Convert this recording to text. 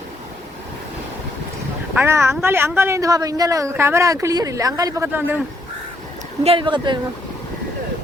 ஆனா அங்காளி இருந்து பாப்போம். இங்கால கேமரா கிளியர் இல்லை. அங்காளி பக்கத்துல வந்துருங்க. இங்காளி பக்கத்துல இருங்க.